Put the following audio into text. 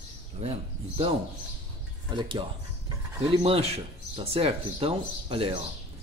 Tá vendo? Então, olha aqui, ó. Ele mancha, tá certo? Então, olha aí, ó.